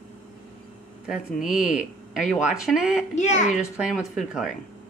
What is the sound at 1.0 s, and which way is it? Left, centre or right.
Speech, centre.